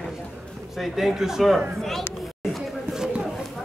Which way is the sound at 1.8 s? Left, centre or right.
Centre.